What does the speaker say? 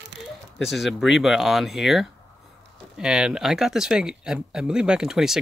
This is a Breba on here. And I got this fig, I believe back in 2016.